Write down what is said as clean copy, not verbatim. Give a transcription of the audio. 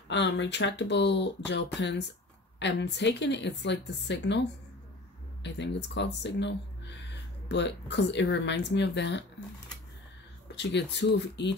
Retractable gel pens. I'm taking it, it's like the Signal. I think it's called Signal, but because it reminds me of that. But you get two of each.